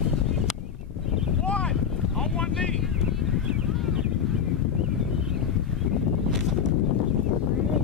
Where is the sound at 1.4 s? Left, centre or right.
Left.